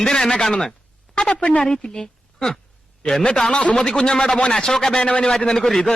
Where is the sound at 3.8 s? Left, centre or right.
Left.